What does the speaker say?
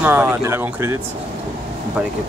Della concretezza. Parecchio.